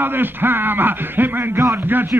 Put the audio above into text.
This time, amen, God's got you.